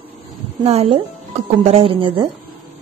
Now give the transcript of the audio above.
4 cucumber അരിഞ്ഞത്.